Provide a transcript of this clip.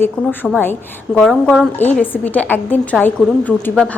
যে কোনো সময় গরম গরম এই রেসিপিটা একদিন ট্রাই করুন রুটি বা।